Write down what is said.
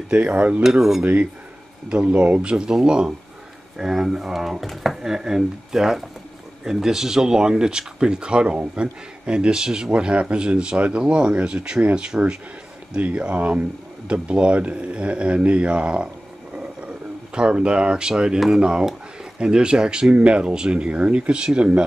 They are literally the lobes of the lung, and this is a lung that's been cut open, and this is what happens inside the lung as it transfers the blood and the carbon dioxide in and out. And there's actually metals in here, and you can see the